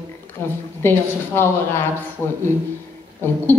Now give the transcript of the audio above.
De Nederlandse Vrouwenraad voor u een koek.